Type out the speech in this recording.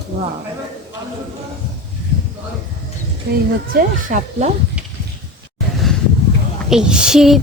এই হচ্ছে শাপলা। এই সিঁড়ি।